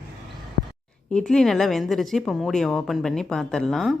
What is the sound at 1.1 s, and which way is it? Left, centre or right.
Speech, centre.